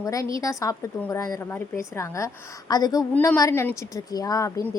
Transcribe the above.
நீ தான் சாப்பிட்டு தூங்குறன்ற மாதிரி பேசுகிறாங்க. அதுக்கு உன்ன மாதிரி நினச்சிட்டு இருக்கியா அப்படின்னு.